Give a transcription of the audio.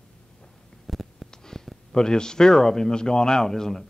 But his fear of him has gone out, isn't it?